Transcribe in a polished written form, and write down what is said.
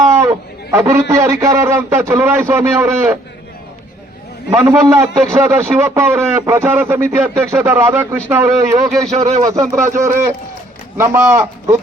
ಅಭಿವೃದ್ಧಿ ಅಧಿಕಾರರಂತ ಚಲುವರಾಯ ಸ್ವಾಮಿ ಅವರೇ, ಮನ್ಮುಲ್ನ ಅಧ್ಯಕ್ಷರಾದ ಶಿವಪ್ಪ ಅವರೇ, ಪ್ರಚಾರ ಸಮಿತಿ ಅಧ್ಯಕ್ಷರಾದ ರಾಧಾಕೃಷ್ಣ ಅವರೇ, ಯೋಗೇಶ್ ಅವರೇ, ವಸಂತರಾಜ್ ಅವರೇ, ನಮ್ಮ.